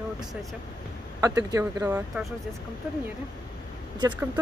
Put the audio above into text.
Кстати. А ты где выиграла? Тоже в детском турнире. В детском.